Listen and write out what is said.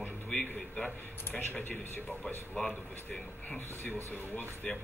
Может выиграть, да. Конечно, хотели все попасть в Ладу быстрее, но в силу своего возраста я